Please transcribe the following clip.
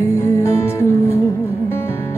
O te Lord.